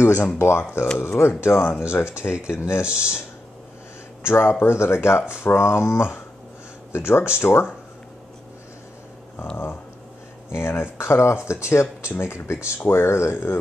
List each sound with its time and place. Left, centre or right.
0.4 s speech: left
2.8 s speech: centre
4.2 s speech: left
10.5 s speech: left